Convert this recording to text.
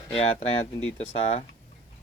Kaya try natin dito sa